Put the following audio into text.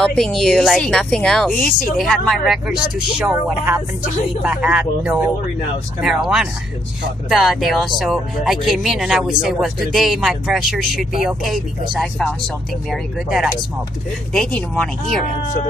Helping you like nothing else. Easy. They had my records to show what happened to me if I had no marijuana. But they also, I came in and I would say, well, today my pressure should be okay because I found something very good that I smoked. They didn't want to hear it.